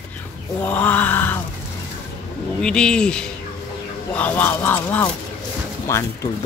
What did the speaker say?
Wow. Widih. Wow, wow, wow, wow. Mantul.